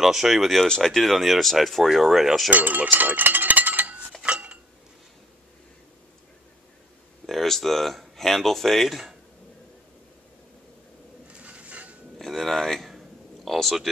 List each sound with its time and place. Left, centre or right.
0.0 s speech: centre
0.7 s speech: centre
2.5 s a sound: right
4.2 s dishes: right
7.2 s speech: centre
11.3 s dishes: right
12.2 s speech: centre